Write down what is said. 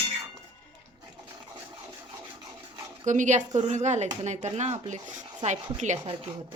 कमी गॅस करूनच घालायचं, नाही तर ना आपले साय फुटल्यासारखी होते.